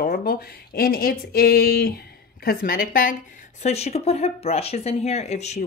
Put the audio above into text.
Adorable. And it's a cosmetic bag, so she could put her brushes in here if she